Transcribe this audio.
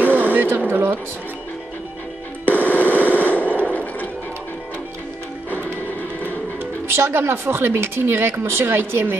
הרבה יותר גדולות. אפשר גם להפוך לבלתי נראה כמו שראיתם.